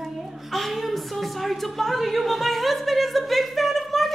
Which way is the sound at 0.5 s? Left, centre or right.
Centre.